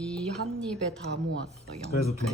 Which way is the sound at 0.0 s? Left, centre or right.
Centre.